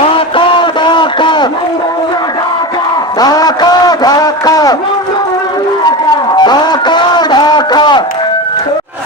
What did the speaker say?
Dhaka Dhaka Dhaka Dhaka Dhaka Dhaka.